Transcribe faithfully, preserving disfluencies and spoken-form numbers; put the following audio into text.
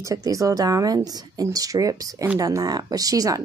Took these little diamonds and strips and done that, but she's not.